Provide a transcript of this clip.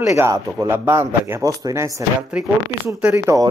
Collegato con la banda che ha posto in essere altri colpi sul territorio.